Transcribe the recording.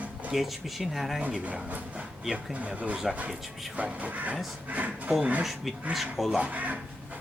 Geçmişin herhangi bir anında, yakın ya da uzak geçmiş fark etmez, olmuş bitmiş olay.